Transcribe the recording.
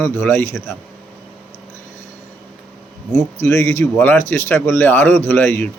ধোলাই খেতাম। মুখ তুলে কিছু বলার চেষ্টা করলে আরও ধোলাই জুটত।